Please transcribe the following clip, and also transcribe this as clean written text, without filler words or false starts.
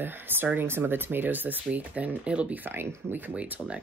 Starting some of the tomatoes this week, then it'll be fine. We can wait till next.